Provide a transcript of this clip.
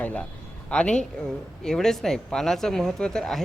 आणि एवढेच नाही, पानाचं महत्त्व तर आहे.